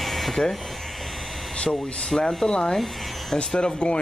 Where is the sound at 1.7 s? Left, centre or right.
Left.